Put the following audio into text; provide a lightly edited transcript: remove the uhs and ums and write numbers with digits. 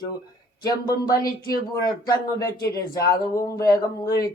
ചെമ്പും വലിച്ച് പുറത്തങ്ങ് വെച്ചിട്ട് സാധുവും വേഗം.